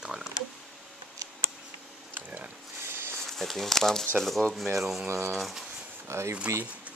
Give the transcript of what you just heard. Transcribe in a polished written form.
Ito lang. Ayan. Ito yung pump sa loob, merong IV.